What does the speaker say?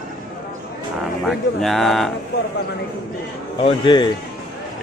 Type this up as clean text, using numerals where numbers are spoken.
Anaknya. Oh, nggih.